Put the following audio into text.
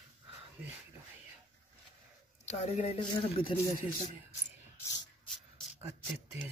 देख लो भैया। तारीख ले ले भैया, सब बिथर गया शीशा। कत्ते तेज।